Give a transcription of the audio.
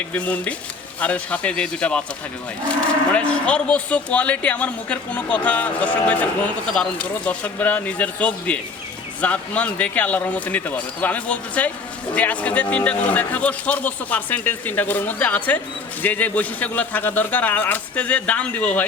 দেখবি মুন্ডি, আর এর সাথে যে দুইটা বাচ্চা থাকে ভাই, মানে সর্বোচ্চ কোয়ালিটি। আমার মুখের কোনো কথা দর্শক ভাইদের গ্রহণ করতে বারণ করবো, দর্শক ভাইরা নিজের চোখ দিয়ে জাতমান দেখে আল্লাহর রহমতে নিতে পারবে। তবে আমি বলতে চাই যে আজকে যে তিনটা গরু দেখাবো সর্বোচ্চ পার্সেন্টেজ তিনটা গরুর মধ্যে আছে, যে যে বৈশিষ্ট্যগুলো থাকা দরকার। আর আজকে যে দাম দিব ভাই।